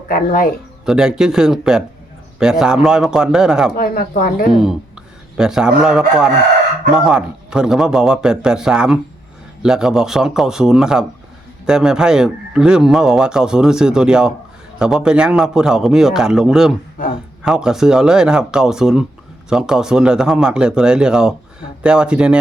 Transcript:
กันไว้ ตัวแดงจึ้งครึ่ง 883 ลอยมาก่อนเด้อนะครับ ลอยมาก่อนเด้อ 83 ลอยมาก่อน มาฮอดเพิ่นก็มาบอกว่า 883 แล้วก็บอก 290 นะครับ แต่แม่ไพลืมมาบอกว่า 90 ซื้อตัวเดียว ก็บ่เป็นหยังเนาะ ผู้เฒ่าก็มีโอกาสหลงลืม ค่ะ เฮาก็ซื้อเอาเลยนะครับ 90 290 แล้วแต่เฮามักเลขตัวใดเลือกเอา แต่ว่าที่แน่